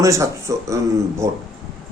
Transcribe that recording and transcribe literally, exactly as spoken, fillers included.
সাতশো ভোট।